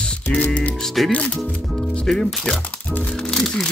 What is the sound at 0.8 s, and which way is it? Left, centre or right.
Speech, centre.